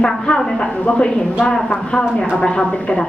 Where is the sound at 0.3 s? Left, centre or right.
Centre.